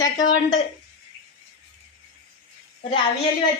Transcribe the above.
ചക്ക കൊണ്ട് ഒരു അവിയൽ.